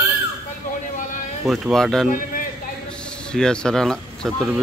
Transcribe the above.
Post warden Siya Sharan Chaturvedi.